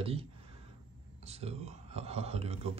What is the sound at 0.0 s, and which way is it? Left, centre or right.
A man's voice, centre.